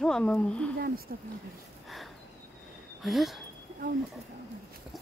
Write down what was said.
आमामा। जानुहोस् तपाईँ। हजुर। आउनुहोस्।